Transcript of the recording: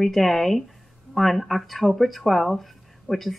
Day on October 12th, which is